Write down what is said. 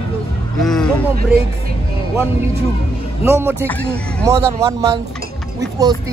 No more breaks on YouTube. No more taking more than 1 month with posting.